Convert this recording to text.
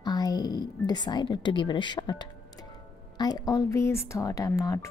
I decided to give it a shot. I always thought I'm not